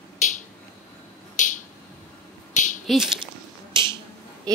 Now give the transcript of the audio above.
Hit.